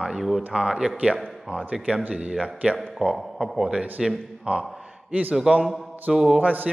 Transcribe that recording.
由他一劫，这减一字啦，劫故发菩提心，意思讲，诸佛发心。